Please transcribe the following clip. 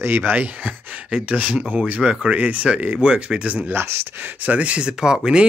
eBay, it doesn't always work, or it works, but it doesn't last. So this is the part we need.